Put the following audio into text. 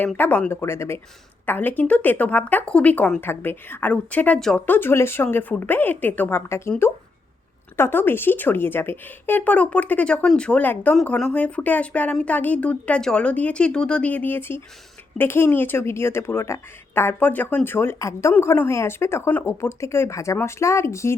ফ্লেমটা বন্ধ করে দেবে, তাহলে কিন্তু তেতো ভাবটা খুবই কম থাকবে। আর উচ্ছেটা যত ঝোলের সঙ্গে ফুটবে এর তেতো ভাবটা কিন্তু তত বেশি ছড়িয়ে যাবে। এরপর ওপর থেকে যখন ঝোল একদম ঘন হয়ে ফুটে আসবে, আর আমি তো আগেই দুধটা জলও দিয়েছি, দুধও দিয়ে দিয়েছি, দেখেই নিয়েছো ভিডিওতে পুরোটা। তারপর যখন ঝোল একদম ঘন হয়ে আসবে তখন ওপর থেকে ওই ভাজা মশলা আর ঘি।